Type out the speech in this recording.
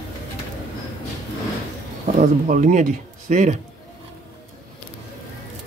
As bolinhas de cera.